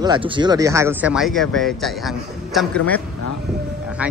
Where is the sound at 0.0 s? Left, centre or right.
Centre.